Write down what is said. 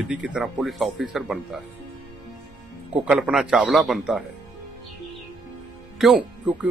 की तरह police officer बनता है, को कल्पना चावला बनता है। क्यों? क्योंकि।